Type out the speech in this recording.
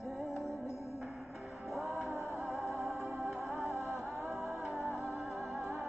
Tell me why.